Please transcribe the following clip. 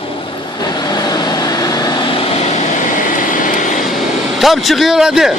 Tam çıkıyor, hadi.